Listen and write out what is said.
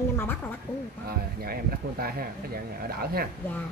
Nhưng mà đất là đất của người ta. À, nhà em đất của người ta ha, cái dạng nhà ở đỡ ha. Dạ.